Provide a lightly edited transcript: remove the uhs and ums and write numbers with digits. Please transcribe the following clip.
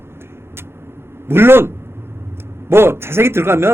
물론 뭐 자세히 들어가면.